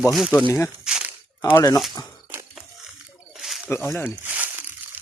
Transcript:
บ่ฮึต้นนี้ฮะ เอาเลยเนาะ เออ เอาแล้วนี่